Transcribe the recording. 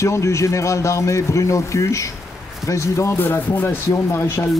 Du général d'armée Bruno Cuche, président de la Fondation Maréchal